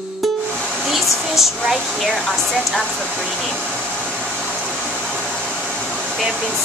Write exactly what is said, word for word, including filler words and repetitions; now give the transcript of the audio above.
These fish right here are set up for breeding. They've been